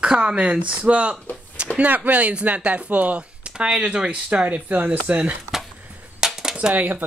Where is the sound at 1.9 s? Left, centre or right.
Right.